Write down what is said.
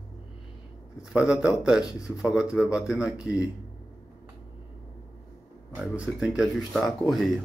Você faz até o teste, se o fagote estiver batendo aqui, aí você tem que ajustar a correia.